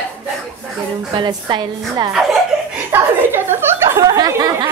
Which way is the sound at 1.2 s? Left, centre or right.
Right.